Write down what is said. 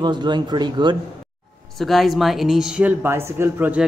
Was glowing pretty good. So guys, my initial bicycle project.